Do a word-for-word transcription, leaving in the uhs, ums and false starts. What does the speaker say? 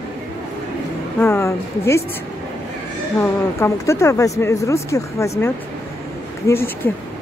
А, есть, а, кому кто-то возьмет, из русских возьмет книжечки.